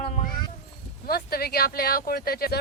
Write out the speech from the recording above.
मग मस्तपैकी आपल्या कुळथाच्या.